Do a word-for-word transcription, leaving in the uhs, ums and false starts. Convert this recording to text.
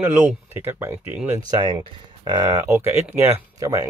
Nó luôn thì các bạn chuyển lên sàn à, ô ca ích nha các bạn.